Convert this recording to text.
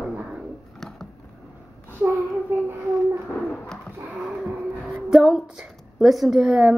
Don't listen to him.